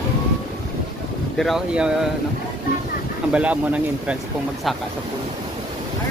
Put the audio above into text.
Dira, no, ang bala mo ng entrance kung magsaka sa pool.